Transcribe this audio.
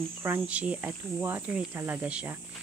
Crunchy at watery talaga siya.